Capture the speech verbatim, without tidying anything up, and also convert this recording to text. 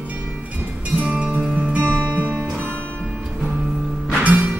(no speech)